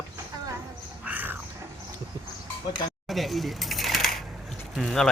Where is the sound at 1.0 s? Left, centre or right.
Right.